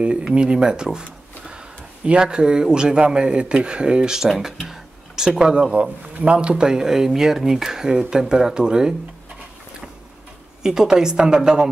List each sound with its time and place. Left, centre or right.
0.0 s speech: right
2.0 s speech: centre
10.6 s speech: centre